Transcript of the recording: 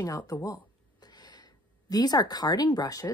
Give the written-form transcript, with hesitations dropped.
Out the wool. These are carding brushes.